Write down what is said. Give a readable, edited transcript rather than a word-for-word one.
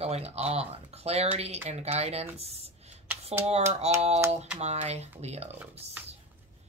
Going on? Clarity and guidance for all my Leos.